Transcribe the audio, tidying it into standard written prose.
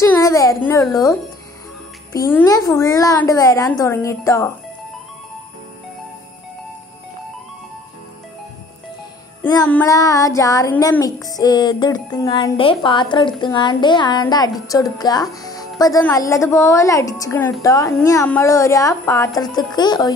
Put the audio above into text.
ഇങ്ങനെ വരണുള്ളൂ. പിന്നെ ഫുള്ളാണ്ട് വരാൻ തുടങ്ങിട്ടോ. ഇനി നമ്മൾ ആ ജാറിന്റെ മിക്സ് ഇതെടുത്തുങ്ങാണ്ട് പാത്രം എടുത്തുങ്ങാണ്ട് ആണ്ട് അടിച്ചെടുക്കുക. അപ്പോൾ ഇത് നല്ലതുപോലെ അടിച്ചിക്കണം കേട്ടോ. ഇനി നമ്മൾ ഒരു ആ പാത്രത്തേക്ക്.